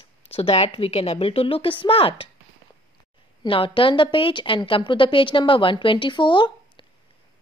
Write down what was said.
so that we can able to look smart. Now turn the page and come to the page number 124.